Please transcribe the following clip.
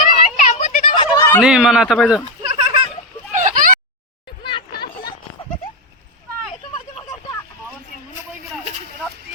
Nih, mana apa itu?